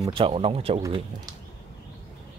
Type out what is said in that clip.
Một chậu đóng vào chậu gửi.